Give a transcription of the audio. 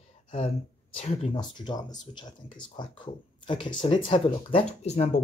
Terribly Nostradamus, which I think is quite cool. Okay, so let's have a look. That is number